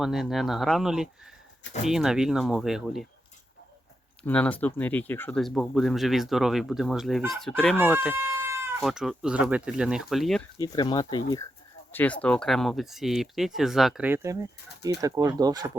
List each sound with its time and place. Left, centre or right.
0.0 s speech: centre
4.2 s speech: centre
7.8 s speech: centre
10.6 s speech: centre